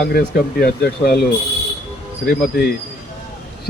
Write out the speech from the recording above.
Congress committee అధ్యక్షురాలు శ్రీమతి.